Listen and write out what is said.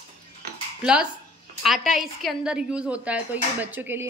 Plus आटा इसके अंदर यूज़ होता है, तो ये बच्चों के लिए।